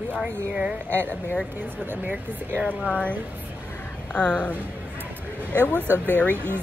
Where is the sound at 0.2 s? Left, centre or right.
Centre.